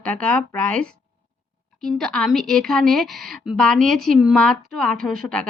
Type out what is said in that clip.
টাকা প্রাইস, কিন্তু আমি এখানে বানিয়েছি মাত্র 1800 টাকা।